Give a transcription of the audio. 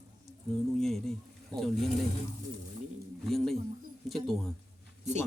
เออ หนูใหญ่เด้ เขาเจ้าเลี้ยงได้ เลี้ยงได้ มันจักตัวฮะ อยู่